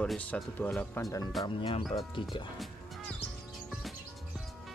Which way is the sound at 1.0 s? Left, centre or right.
Left.